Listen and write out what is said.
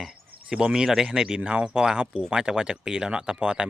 สิบ่มีแล้วเด้ในดินเฮา เพราะว่าเฮาปลูกมาจักว่าจักปีแล้วเนาะ แต่พ่อแต่